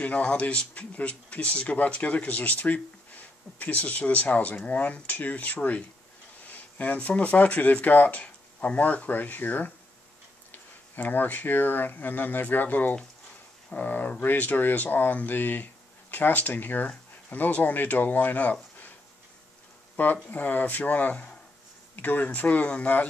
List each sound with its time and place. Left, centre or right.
0.0 s speech: left
20.2 s speech: left